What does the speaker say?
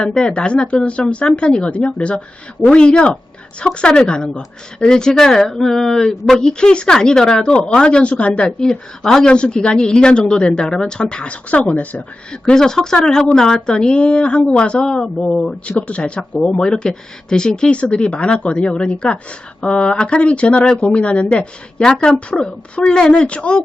한데 낮은 학교는 좀 싼 편이거든요. 그래서 오히려 석사를 가는 거. 제가 뭐 이 케이스가 아니더라도 어학연수 간다. 어학연수 기간이 1년 정도 된다 그러면 전 다 석사 권했어요. 그래서 석사를 하고 나왔더니 한국 와서 뭐 직업도 잘 찾고 뭐 이렇게 되신 케이스들이 많았거든요. 그러니까 academic general 고민하는데 약간 플랜을 조금.